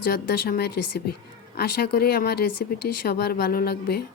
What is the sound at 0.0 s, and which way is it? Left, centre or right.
A woman's voice, left.